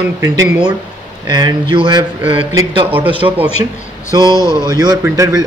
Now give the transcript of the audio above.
On printing mode and you have clicked the AutoStop option, so your printer will